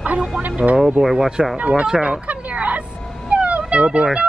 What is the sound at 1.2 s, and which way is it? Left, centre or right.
Speech, right.